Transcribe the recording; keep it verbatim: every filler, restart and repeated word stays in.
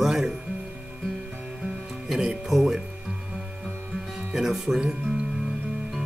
Writer and a poet and a friend.